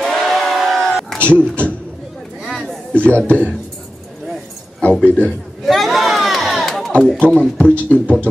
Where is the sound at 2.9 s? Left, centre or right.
Left.